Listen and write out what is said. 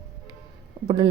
ఇప్పుడు.